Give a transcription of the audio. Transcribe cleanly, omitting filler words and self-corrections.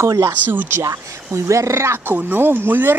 Con la suya. Muy berraco, ¿no? Muy berraco.